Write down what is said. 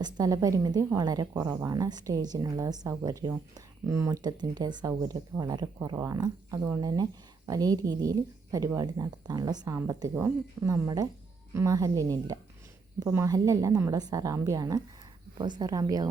സ്ഥലപരിമിതി വളരെ കുറവാണ്. സ്റ്റേജിനുള്ള സൗകര്യവും മുറ്റത്തിന്റെ സൗകര്യമൊക്കെ വളരെ കുറവാണ്. അതുകൊണ്ട് തന്നെ വലിയ രീതിയിൽ പരിപാടി നടത്താനുള്ള സാമ്പത്തികവും നമ്മുടെ മഹല്ലിനില്ല. അപ്പോൾ മഹല്ലല്ല, നമ്മുടെ സറാമ്പിയാണ്. അപ്പോൾ സറാമ്പി.